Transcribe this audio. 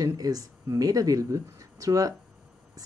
Is made available through a